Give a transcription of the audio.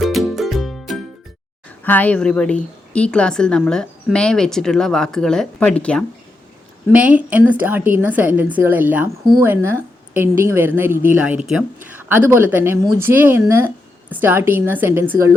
Hi everybody, ഈ ക്ലാസ്സിൽ നമ്മൾ മേ വെച്ചിട്ടുള്ള വാക്കുകൾ പഠിക്കാം. മേ എന്ന് സ്റ്റാർട്ട് ചെയ്യുന്ന സെൻറ്റൻസുകളെല്ലാം ഹൂ എന്ന് എൻഡിങ് വരുന്ന രീതിയിലായിരിക്കും. അതുപോലെ തന്നെ മുജേ എന്ന് സ്റ്റാർട്ട് ചെയ്യുന്ന സെൻറ്റൻസുകളിലും.